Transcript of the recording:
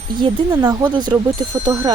Єдина нагода зробити фотографію.